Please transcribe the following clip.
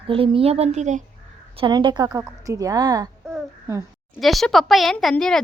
ಗಳಿ ಮೀಯ ಬಂದಿದೆ. ಚರಂಡೆ ಕಾಕಕ್ಕೆ ಹೋಗ್ತಿದ್ಯಾ? ಹ್ಞೂ. ಜಶು, ಪಪ್ಪ ಏನು ತಂದಿರೋದು?